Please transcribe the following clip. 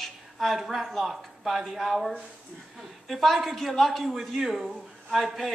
I'd rent luck by the hour. If I could get lucky with you, I'd pay.